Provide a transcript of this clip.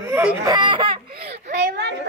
Hayvan.